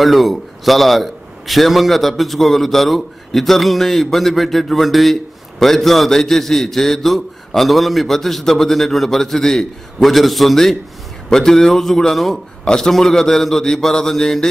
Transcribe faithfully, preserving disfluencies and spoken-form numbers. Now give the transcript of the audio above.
వాళ్ళు చాలా క్షేమంగా తప్పించుకోగలుగుతారు. ఇతరులని ఇబ్బంది పెట్టేటువంటి ప్రయత్నాలు దయచేసి చేయొద్దు. అందువల్ల మీ ప్రతిష్ట దెబ్బతినేటువంటి పరిస్థితి గోచరిస్తుంది. ప్రతిరోజు కూడాను అష్టమూలికా తైలంతో దీపారాధన చేయండి.